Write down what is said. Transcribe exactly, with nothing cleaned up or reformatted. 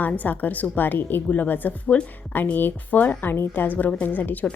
पान, साखर, सुपारी, एक गुलाबाचं फूल आणि एक फळ आणि त्याचबरोबर त्यांच्यासाठी छोटं.